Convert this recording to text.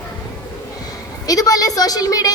ഇതുപോലെ social media.